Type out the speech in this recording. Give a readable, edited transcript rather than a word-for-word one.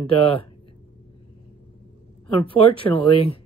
And unfortunately,